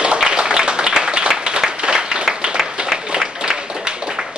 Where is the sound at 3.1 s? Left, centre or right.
Right.